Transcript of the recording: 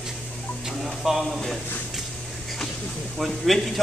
I'm not following the list. Well, Ricky told